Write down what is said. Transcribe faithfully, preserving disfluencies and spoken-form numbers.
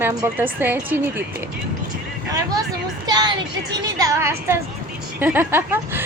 Ma'am বলতেছে চিনি দিতে। আমার বলছে, মুস্কান, একটু চিনি দাও, হাসতে হাসতে।